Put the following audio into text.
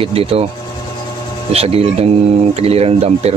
Dito sa gilid ng tagiliran ng dumper.